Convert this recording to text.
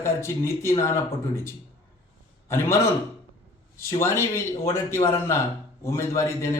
सरकारची नीती नाना पटोलेची आणि म्हणून शिवानी वडेट्टीवारांना उमेदवारी देणे.